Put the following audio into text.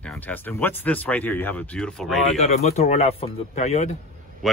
Down test. And what's this right here? You have a beautiful radio. I got a Motorola from the period. What